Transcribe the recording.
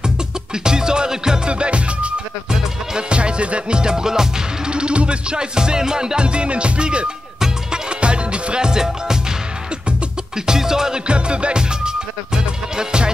Ich schieße eure Köpfe weg. Scheiße, ihr seid nicht der Brüller. Du willst Scheiße sehen, Mann, dann sieh in den Spiegel. Haltet die Fresse. Ich schieße eure Köpfe weg. Scheiße.